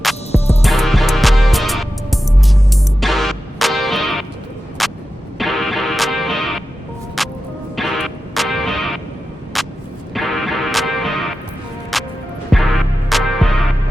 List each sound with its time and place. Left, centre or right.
0.3 s music: centre
0.6 s music: centre
4.8 s vehicle: centre
5.4 s music: centre